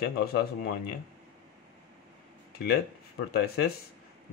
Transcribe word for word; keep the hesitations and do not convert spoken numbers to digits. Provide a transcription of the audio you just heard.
Ya, nggak usah semuanya. Delete vertices.